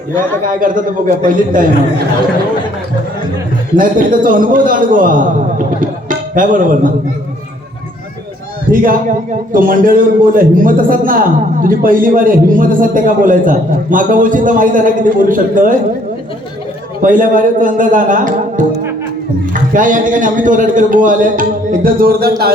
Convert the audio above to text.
हे आता काय करतात ते बघूया. पहिलीच टाइम नाहीतरी त्याचा अनुभव दांडगो हा. काय बरोबर ना? ठीक आहे. तो मंडळीवर बोल, हिंमत असत ना तुझी पहिली बारी आहे, हिंमत असत ते का बोलायचा? माका बोलशील तर माहित आहे ना किती बोलू शकतोय. पहिल्या बारीत अंदाज आला काय? या ठिकाणी अमित वराडकर बुवा आले, एकदा जोरदार टाळ्या.